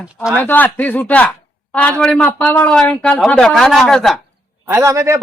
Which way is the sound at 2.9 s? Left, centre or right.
Centre.